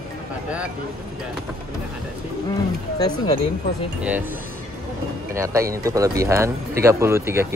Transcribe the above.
Ada di itu juga sebenarnya ada sih. Saya sih nggak ada info sih. Yes. Ternyata ini tuh kelebihan 33 kilo.